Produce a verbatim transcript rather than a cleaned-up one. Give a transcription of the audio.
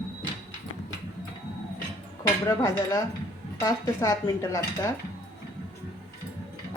खोबरं भाजायला पाच ते सात मिनटं लागतात.